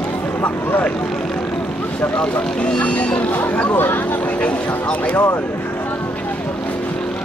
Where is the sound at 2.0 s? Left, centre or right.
Left.